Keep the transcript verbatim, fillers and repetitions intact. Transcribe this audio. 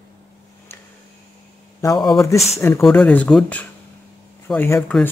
Now our this encoder is good, so I have to